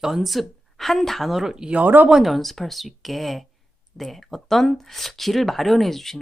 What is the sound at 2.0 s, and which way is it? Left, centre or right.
Speech, centre.